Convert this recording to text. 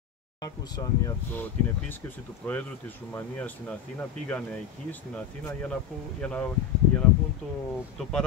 Άκουσαν για την επίσκεψη του Προέδρου της Ρουμανίας στην Αθήνα, πήγανε εκεί στην Αθήνα για να πούν το.